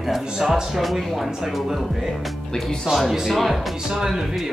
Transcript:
You saw it struggling once, like a little bit. Like you saw it in the video. You saw it in the video.